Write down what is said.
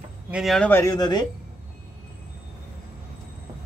ഇങ്ങനെയാണ് വരുന്നത്.